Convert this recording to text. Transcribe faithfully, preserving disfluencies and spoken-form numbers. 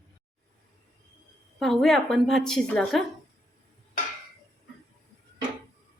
पाहूया आपण भात शिजला का.